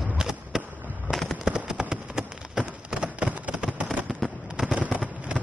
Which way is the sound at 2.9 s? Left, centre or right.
Right.